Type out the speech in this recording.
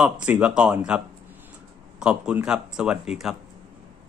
อบศิวกรครับ ขอบคุณครับ สวัสดีครับ